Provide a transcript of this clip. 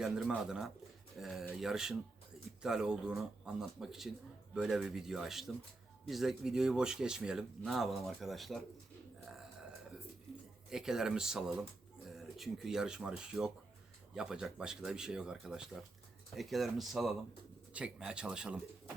Bilgilendirme adına yarışın iptal olduğunu anlatmak için böyle bir video açtım. Biz de videoyu boş geçmeyelim. Ne yapalım arkadaşlar? Ekelerimizi salalım. Çünkü yarış marış yok. Yapacak başka da bir şey yok arkadaşlar. Ekelerimizi salalım. Çekmeye çalışalım.